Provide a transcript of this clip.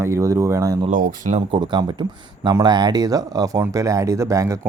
20 രൂപ വേണോ എന്നുള്ള ഓപ്ഷനിൽ നമുക്ക് കൊടുക്കാൻ പറ്റും. നമ്മൾ ആഡ് ചെയ്ത ഫോൺ പേയിൽ ആഡ് ചെയ്ത ബാങ്ക് അക്കൗണ്ട്.